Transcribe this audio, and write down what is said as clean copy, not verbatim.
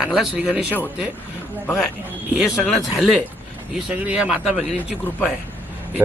चांगला श्रीगणेश होते. बघा, हे सगळं झाले, ही सगळी या माता भगिनींची कृपा आहे.